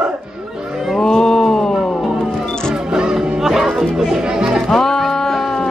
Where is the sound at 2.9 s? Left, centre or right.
Centre.